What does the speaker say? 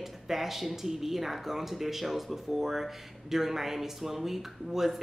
FashionTV, and I've gone to their shows before during Miami Swim Week, was